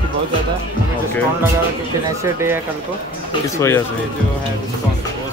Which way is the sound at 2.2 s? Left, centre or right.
Centre.